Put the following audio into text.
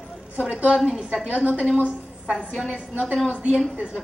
Sobre todo administrativas, no tenemos sanciones, no tenemos dientes.